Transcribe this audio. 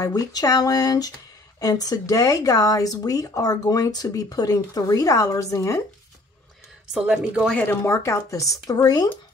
Week challenge. And today, guys, we are going to be putting $3 in. So let me go ahead and mark out this 3.